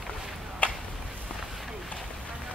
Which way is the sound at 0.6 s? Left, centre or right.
Left.